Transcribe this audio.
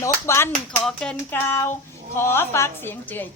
นกวันขอเกินกล่าว ขอฝากเสียงเจื่อย